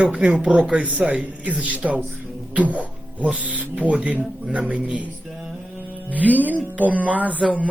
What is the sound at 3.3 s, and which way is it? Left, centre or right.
Speech, right.